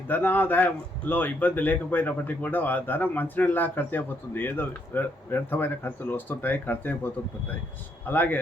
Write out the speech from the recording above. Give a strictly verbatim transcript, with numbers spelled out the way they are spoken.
ధనాదాయంలో ఇబ్బంది లేకపోయినప్పటికీ కూడా ఆ ధనం మంచినీళ్ళలా ఖర్చు అయిపోతుంది. ఏదో వ్యర్థమైన ఖర్చులు వస్తుంటాయి, ఖర్చు అయిపోతుంటుంటాయి. అలాగే.